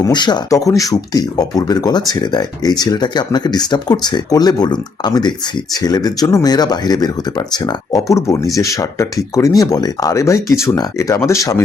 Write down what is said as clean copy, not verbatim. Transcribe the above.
সমস্যা? তখনই সুপ্তি অপূর্বের গলা ছেড়ে দেয়। এই ছেলেটাকে আপনাকে ডিস্টার্ব করছে? করলে বলুন, আমি দেখছি। ছেলেদের জন্য মেয়েরা বাইরে বের হতে পারছে না। অপূর্ব নিজের শার্টটা ঠিক করে নিয়ে বলে, আরে ভাই কিছু না, এটা আমাদের স্বামী।